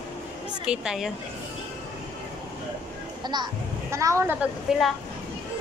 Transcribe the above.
Skate tayo. Tanawon na tag pila.